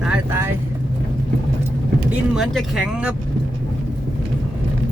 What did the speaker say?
ตายตาย ดินเหมือนจะแข็งครับ